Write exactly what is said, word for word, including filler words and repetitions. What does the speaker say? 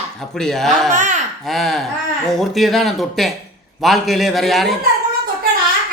அப்படியா? ஆமா. ஆ, உன் ஒருத்தியை தான் நான் தொட்டேன் வாழ்க்கையிலே, வேற யாரையும். வீட்டுல இருக்கவங்கள தொட்டடா.